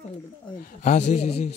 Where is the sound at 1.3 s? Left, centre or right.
Left.